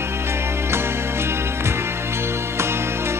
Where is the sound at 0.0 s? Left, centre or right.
Right.